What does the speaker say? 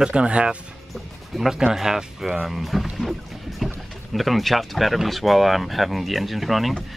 I'm not gonna charge the batteries while I'm having the engines running.